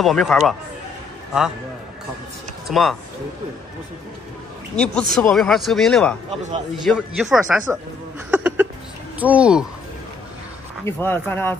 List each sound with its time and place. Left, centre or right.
0.0 s speech: centre
2.7 s speech: centre
4.7 s speech: centre
6.3 s a man's voice: right
6.9 s speech: centre
8.3 s a sound: centre
9.2 s speech: centre
10.9 s speech: centre